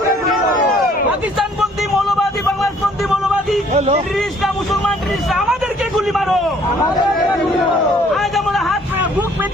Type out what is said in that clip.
পাকিস্তানপন্থী মৌলবাদী, বাংলাদেশপন্থী মৌলবাদী, টেররিস্টরা, মুসলমান টেররিস্টরা, আমাদেরকে গুলি মারো। আজ আমরা হাত বুক।